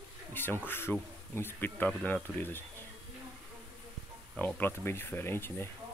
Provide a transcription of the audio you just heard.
Isso é um show, um espetáculo da natureza, gente. É uma planta bem diferente, né?